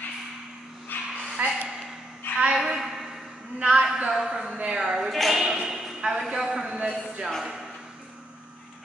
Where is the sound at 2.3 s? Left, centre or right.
Left.